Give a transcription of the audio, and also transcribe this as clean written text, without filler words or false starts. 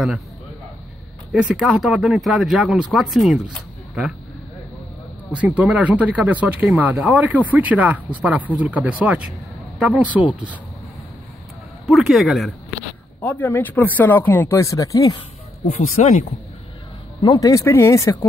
Esse carro tava dando entrada de água nos 4 cilindros, tá? O sintoma era a junta de cabeçote queimada. A hora que eu fui tirar os parafusos do cabeçote, estavam soltos. Por quê, galera? Obviamente o profissional que montou isso daqui, o Fussânico, não tem experiência com